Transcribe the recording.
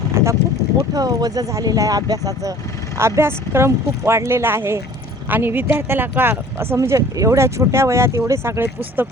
आता खूप मोठं ओझं झालेलं आहे अभ्यासाचं. अभ्यासक्रम खूप वाढलेला आहे आणि विद्यार्थ्याला का असं म्हणजे एवढ्या छोट्या वयात एवढे सगळे पुस्तक.